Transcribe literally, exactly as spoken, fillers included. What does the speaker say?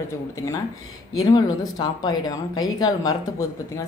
வச்சு கொடுத்தீங்கன்னா இருமல் வந்து ஸ்டாப் ஆகிடுவாங்க. கை கால் மரத்து போகுது பார்த்தீங்கன்னா.